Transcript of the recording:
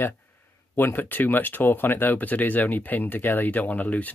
Wouldn't put too much torque on it though, but it is only pinned together. You don't want to loosen